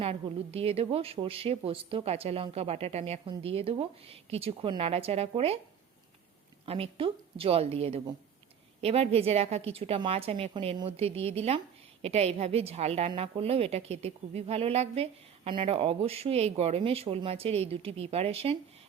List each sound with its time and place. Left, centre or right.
0.0 s a woman's voice: right
6.7 s a woman's voice: right